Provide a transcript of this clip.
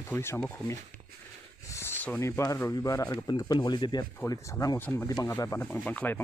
Tourist-rangba komia. Sonibar, Robibar aro gipin gipin holiday biap, holiday salrangosan mande bang·a, bang·kalai.